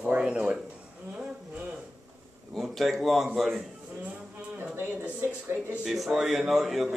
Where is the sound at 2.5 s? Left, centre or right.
Centre.